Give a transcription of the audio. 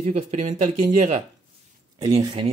Experimental, ¿quién llega? El ingeniero.